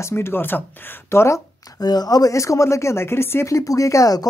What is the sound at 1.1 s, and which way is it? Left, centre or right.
Speech, left.